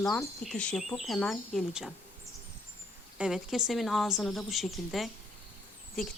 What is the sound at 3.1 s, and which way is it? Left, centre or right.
Speech, centre.